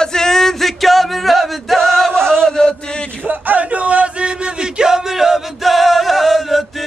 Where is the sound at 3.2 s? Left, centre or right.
Right.